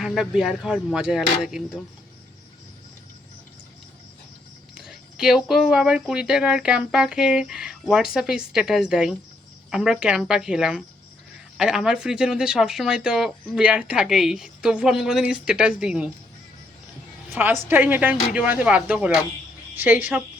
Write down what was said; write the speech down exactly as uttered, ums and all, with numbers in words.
ঠান্ডা বিয়ার খাওয়ার মজাই আলাদা কিন্তু। কেউ কেউ আবার কুড়ি টাকার ক্যাম্পা খেয়ে হোয়াটসঅ্যাপে স্ট্যাটাস দেয়, আমরা ক্যাম্পা খেলাম। আর আমার ফ্রিজের মধ্যে সবসময় তো বিয়ার থাকেই, তবু আমি কোনোদিন স্ট্যাটাস দিইনি। ফার্স্ট টাইম এটা আমি ভিডিও বানাতে বাধ্য হলাম। সেই সব।